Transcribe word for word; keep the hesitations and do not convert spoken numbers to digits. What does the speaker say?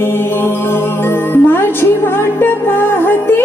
माझी वाट पाहते.